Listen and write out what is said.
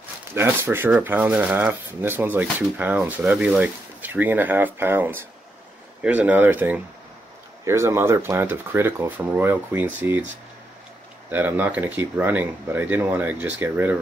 That's for sure a pound and a half, and this one's like 2 pounds, so that'd be like 3.5 pounds. Here's another thing. Here's a mother plant of Critical from Royal Queen Seeds that I'm not going to keep running, but I didn't want to just get rid of.